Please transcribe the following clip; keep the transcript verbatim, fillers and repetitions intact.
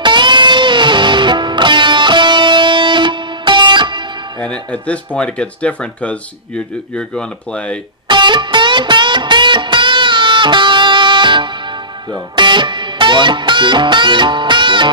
And at this point it gets different because you're, you're going to play. So one, two, three, four.